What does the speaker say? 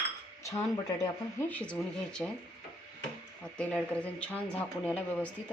छान बटाटे आपण हे शिजवून घ्यायचे आहेत. तेल ॲड करायचं आणि छान झाकून याला व्यवस्थित.